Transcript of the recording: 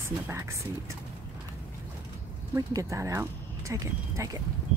In the back seat. We can get that out. Take it, take it.